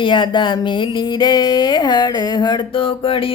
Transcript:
મર્યાદા મેલી રે, હળ હળતો કળિયુગ.